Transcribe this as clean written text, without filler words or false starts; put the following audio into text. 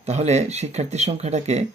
তাহলে শিক্ষার্থীর সংখ্যাটাকে